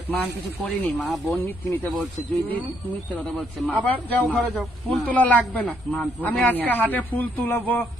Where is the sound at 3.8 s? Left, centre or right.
Centre.